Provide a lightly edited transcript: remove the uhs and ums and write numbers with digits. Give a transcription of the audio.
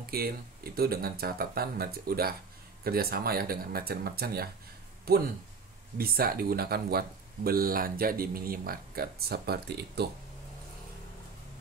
Mungkin itu dengan catatan udah kerjasama ya dengan merchant-merchant ya, pun bisa digunakan buat belanja di minimarket seperti itu.